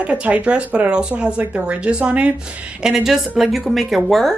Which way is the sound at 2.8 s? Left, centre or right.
Centre.